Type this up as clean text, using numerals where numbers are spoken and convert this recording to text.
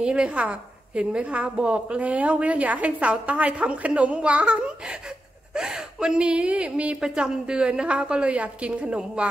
นี้เลยค่ะ เห็นไหมคะ บอกแล้วว่าอย่าให้สาวใต้ทำขนมหวาน วันนี้มีประจำเดือนนะคะ ก็เลยอยากกินขนมหวาน